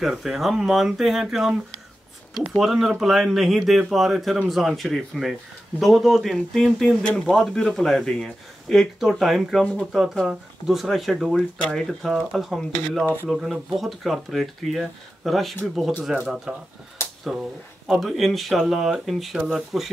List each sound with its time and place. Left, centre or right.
0.0 s speech: centre
17.2 s speech: centre